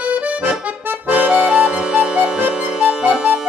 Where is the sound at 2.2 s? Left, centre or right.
Right.